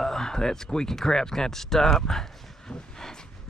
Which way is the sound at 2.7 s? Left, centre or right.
Left.